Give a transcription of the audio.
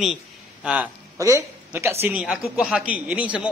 Ha, okey, dekat sini aku kuah haki. Ini semua.